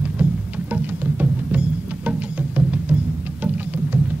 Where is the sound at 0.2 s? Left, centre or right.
Right.